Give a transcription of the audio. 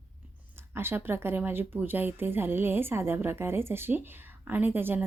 अशा प्रकारे माझी पूजा इथे झालेली आहे, साध्या प्रकारेच अशी. आणि त्याच्यानंतर.